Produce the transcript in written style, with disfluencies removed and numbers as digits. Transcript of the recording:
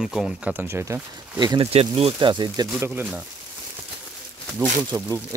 Common কাতান শাড়িটা। এখানে জেড ব্লু একটা আছে, এই জেড ব্লুটা খুলেন না, ব্লু খুলছো, ব্লু।